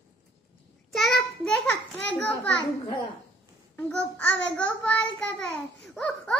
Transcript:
चलो देखो ये गोपाल। अबे गोपाल का तो है। ओ।